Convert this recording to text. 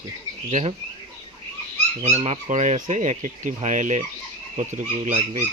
যাই হোক, এখানে মাপ করাই আছে এক একটি ভায়ালে কতটুকু লাগবে।